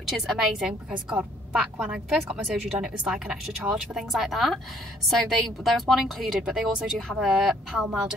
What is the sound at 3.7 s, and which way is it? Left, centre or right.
Speech, centre.